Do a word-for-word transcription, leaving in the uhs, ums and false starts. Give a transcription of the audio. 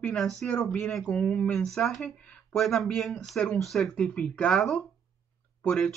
Financieros viene con un mensaje, puede también ser un certificado por hecho.